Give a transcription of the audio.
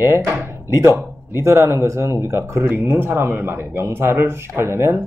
Reader. Reader라는 것은 우리가 글을 읽는 사람을 말해요. 명사를 수식하려면.